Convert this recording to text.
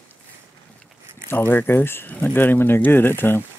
Oh, there it goes. I got him in there good that time.